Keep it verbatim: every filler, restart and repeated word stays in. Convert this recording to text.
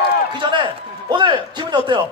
그 전에 오늘 기분이 어때요?